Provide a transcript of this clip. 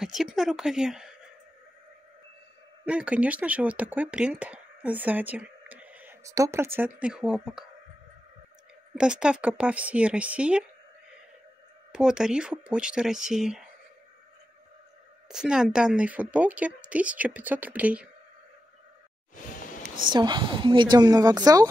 Логотип на рукаве. Ну и, конечно же, вот такой принт сзади. Стопроцентный хлопок. Доставка по всей России по тарифу Почты России. Цена данной футболки 1500 рублей. Все, мы идем на вокзал.